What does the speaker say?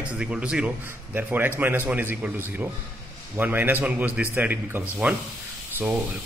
X is equal to 0. Therefore x minus 1 is equal to 0. 1 minus 1 goes this side, it becomes 1. So